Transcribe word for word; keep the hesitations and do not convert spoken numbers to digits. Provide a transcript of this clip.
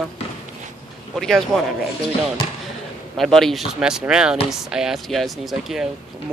What do you guys want? I really don't. My buddy's just messing around. He's I asked you guys, and he's like, yeah.